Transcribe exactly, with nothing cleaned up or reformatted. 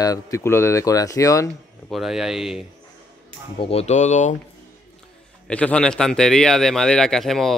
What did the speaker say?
Artículos de decoración, por ahí hay un poco todo. Estas son estanterías de madera que hacemos.